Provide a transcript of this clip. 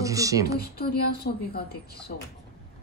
激しいもん。ずっと一人遊びができそう。